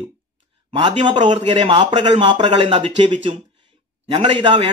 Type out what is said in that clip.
മാധ്യമപ്രവർത്തകരെ മാപ്രകൾ മാപ്രകൾ എന്ന് അധിക്ഷേപിച്ചും ഞങ്ങളെ ഇതാ.